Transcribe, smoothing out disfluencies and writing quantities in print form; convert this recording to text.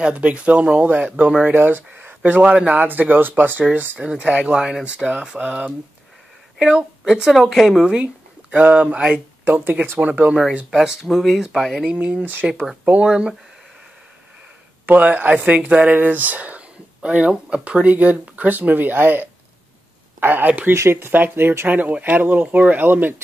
Have the big film role that Bill Murray does. There's a lot of nods to Ghostbusters and the tagline and stuff. You know, it's an okay movie. I don't think it's one of Bill Murray's best movies by any means, shape, or form. But I think that it is, you know, a pretty good Christmas movie. I appreciate the fact that they were trying to add a little horror element.